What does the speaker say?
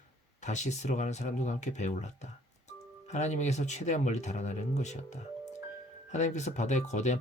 다시스로 가는 사람들과 함께 배에 올랐다. 하나님에게서 최대한 멀리 달아나려는 것이었다. 하나님께서 바다에 거대한